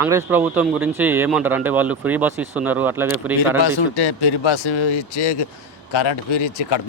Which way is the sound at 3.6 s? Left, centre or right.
Left.